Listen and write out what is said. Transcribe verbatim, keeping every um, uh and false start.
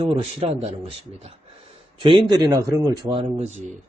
싫어한다는 것입니다. 죄인들이나 그런 걸 좋아하는 거지.